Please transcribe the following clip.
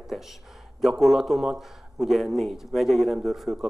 Gyakorlatomat, ugye 4 megyei rendőrfőkapitány,